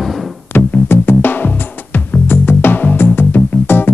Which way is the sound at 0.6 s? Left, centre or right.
Left.